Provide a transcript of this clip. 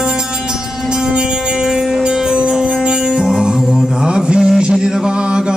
Pa oan ar vilin vaga.